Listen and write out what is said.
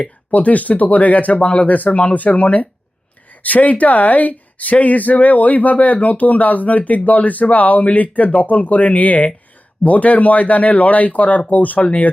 প্রতিষ্ঠিত করে গেছে বাংলাদেশের মানুষের মনে। সেই হিসেবে ওইভাবে নতুন রাজনৈতিক দল হিসেবে আওয়ামী লীগকে দখল করে নিয়ে ভোটের ময়দানে লড়াই করার কৌশল নিয়ে।